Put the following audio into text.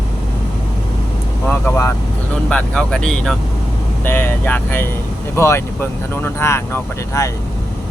ໝໍກໍວ່າถนนบ้านเขาก็ดีเนาะ แต่อยากให้ไอ้บอยนี่เบิ่งถนนหนทางเนาะประเทศไทย.